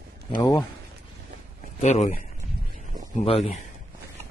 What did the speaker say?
А о второй багги.